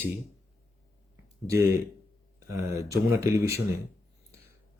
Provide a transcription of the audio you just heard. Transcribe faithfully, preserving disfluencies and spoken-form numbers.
যে যমুনা টেলিভিশনে।